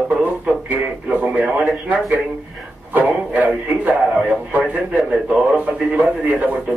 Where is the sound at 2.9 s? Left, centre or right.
Right.